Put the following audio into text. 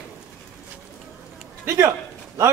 Tiga.